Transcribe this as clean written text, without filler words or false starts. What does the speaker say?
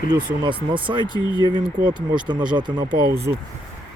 Плюс у нас на сайті є VIN-код, можете нажати на паузу.